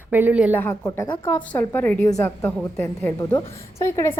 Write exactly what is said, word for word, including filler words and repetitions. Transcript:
ಬೆಳ್ಳುಳ್ಳಿ ಎಲ್ಲ ಹಾಕ್ಕೊಟ್ಟಾಗ ಕಾಫ್ ಸ್ವಲ್ಪ ರೆಡ್ಯೂಸ್ ಆಗ್ತಾ ಹೋಗುತ್ತೆ ಅಂತ ಹೇಳ್ಬೋದು. ಸೊ ಈ ಕಡೆ.